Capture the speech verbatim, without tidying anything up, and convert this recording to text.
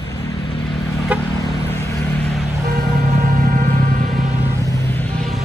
(no speech)